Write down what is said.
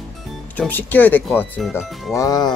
좀 씻겨야 될 것 같습니다. 와.